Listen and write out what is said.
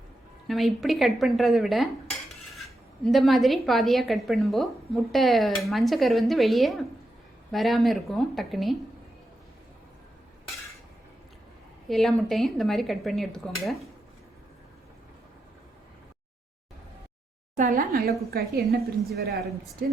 நம்ம இப்படி கட் பண்ணுறதை விட இந்த மாதிரி பாதியாக கட் பண்ணும்போது முட்டை மஞ்சக்கரு வந்து வெளியே வராமல் இருக்கும் டக்குனு. எல்லா முட்டையும் இந்த மாதிரி கட் பண்ணி எடுத்துக்கோங்க. மசாலா நல்லா குக்காகி எண்ணெய் பிரிஞ்சு வர ஆரம்பிச்சிட்டு.